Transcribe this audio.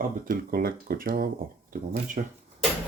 Aby tylko lekko działał. O, w tym momencie.